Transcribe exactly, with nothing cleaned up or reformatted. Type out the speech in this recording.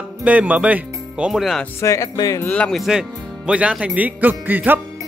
bê em bê có model là xê ét bê năm nghìn C với giá thanh lý cực kỳ thấp.